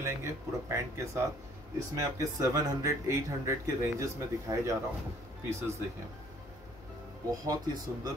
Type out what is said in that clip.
मिलेंगे पूरा पैंट के साथ। इसमें आपके 700 800 के रेंजेस में दिखाए जा रहा हूँ। पीसेस देखें, बहुत ही सुंदर।